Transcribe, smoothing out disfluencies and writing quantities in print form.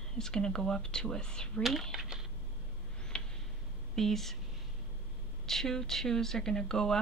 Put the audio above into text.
is going to go up to a 3. These 2 2s are going to go